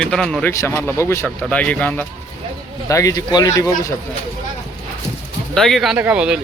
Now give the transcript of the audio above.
मित्रांनो, रिक्षा मधला बघू शकता डागी कांदा, डागीची क्वालिटी बघू शकता. डागी कांदा का भाव?